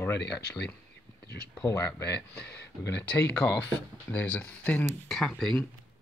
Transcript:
Already actually, just pull out there. We're going to take off, there's a thin capping.